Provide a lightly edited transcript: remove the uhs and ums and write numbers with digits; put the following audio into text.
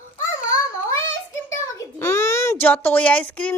ও মা, ওই আইসক্রিমটা আমাকে দিও। যত ওই আইসক্রিম।